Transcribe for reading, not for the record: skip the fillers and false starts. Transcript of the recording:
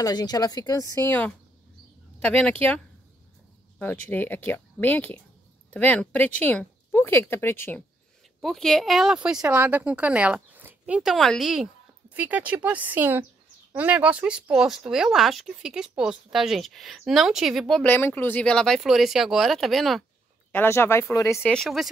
Ela, gente, ela fica assim, ó. Tá vendo aqui, ó? Ó, eu tirei aqui, ó. Bem aqui. Tá vendo? Pretinho. Por que que tá pretinho? Porque ela foi selada com canela. Então, ali fica tipo assim, um negócio exposto. Eu acho que fica exposto, tá, gente? Não tive problema, inclusive ela vai florescer agora, tá vendo? Ela já vai florescer. Deixa eu ver se